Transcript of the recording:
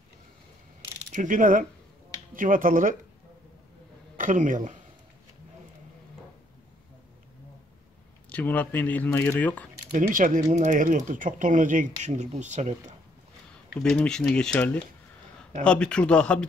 Çünkü neden? Civataları kırmayalım. Ki Murat Bey'in de elinin ayarı yok. Benim hiç elimin ayarı yoktur. Çok tornacıya gitmişimdir bu sebeple. Bu benim için de geçerli. Yani Ha bir tur daha, ha bir